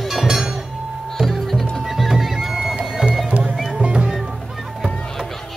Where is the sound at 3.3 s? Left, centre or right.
Right.